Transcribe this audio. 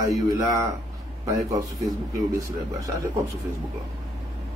Yo la, pa gen kòb sou Facebook yo bese lè bra. Chaje kòb sou Facebook la.